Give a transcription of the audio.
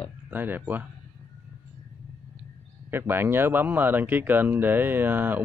Tái đẹp quá. Các bạn nhớ bấm đăng ký kênh để ủng.